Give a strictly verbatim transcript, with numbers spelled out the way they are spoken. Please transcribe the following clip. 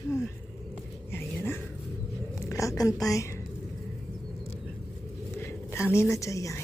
ใหญ่อยู่นะ คละกันไป ทางนี้น่าจะใหญ่